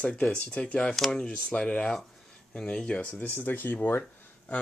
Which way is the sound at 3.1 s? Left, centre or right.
Left.